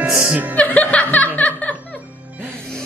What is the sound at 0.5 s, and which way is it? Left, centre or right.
Music, left.